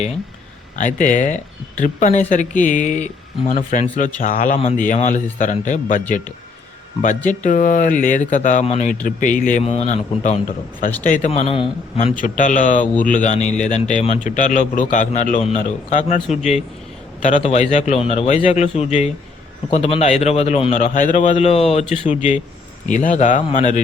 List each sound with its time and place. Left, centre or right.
0.8 s a man's voice: left